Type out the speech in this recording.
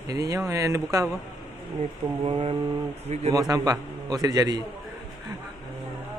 Ini yang dibuka apa? Ini pembuangan Buang sampah. Oh, sudah jadi.